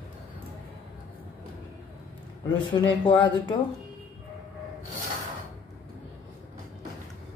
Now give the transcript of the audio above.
রসুনের কোয়া দুটো।